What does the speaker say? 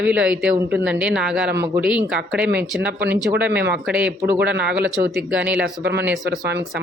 అడవిలో అయితే ఉంటుందండి నాగాలమ్మ గుడి. ఇంకా అక్కడే మేము చిన్నప్పటి నుంచి కూడా మేము అక్కడే ఎప్పుడు కూడా నాగుల చవితికి కానీ ఇలా సుబ్రహ్మణ్యేశ్వర స్వామికి.